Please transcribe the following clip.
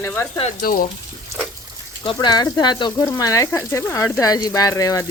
અને વરસાદ જુઓ, કપડાં અડધા તો ઘરમાં રાખ્યા છે પણ અડધા હજી બહાર રહેવા.